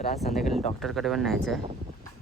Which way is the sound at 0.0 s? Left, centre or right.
Centre.